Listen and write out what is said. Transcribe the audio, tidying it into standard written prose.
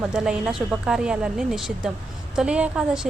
మొదలైన శుభకార్యాలన్నీ నిషిద్ధం. తొలి ఏకాదశి.